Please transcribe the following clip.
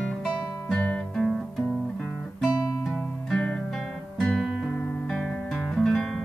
(no speech)